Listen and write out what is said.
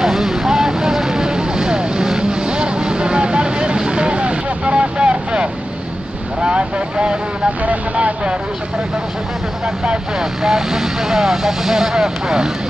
Grande Kevin, ancora al comando, riesce a prendere un secondo di vantaggio, terzo Nicolò, dopo Rosso.